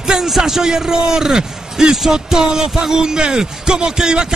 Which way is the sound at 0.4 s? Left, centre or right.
Centre.